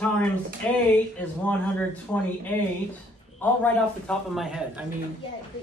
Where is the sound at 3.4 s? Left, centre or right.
Centre.